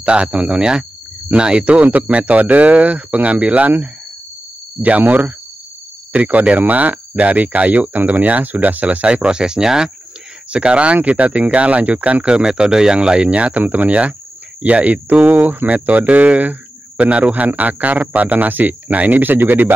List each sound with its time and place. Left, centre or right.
0.0 s speech: centre
4.8 s speech: right